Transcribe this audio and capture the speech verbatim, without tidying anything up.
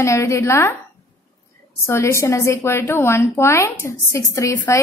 எழுதிடலாம். Solution is equal to one point six three five.